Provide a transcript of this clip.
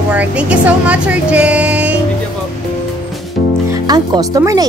Work. Thank you so much, Sir Jay. Thank you po. Ang customer na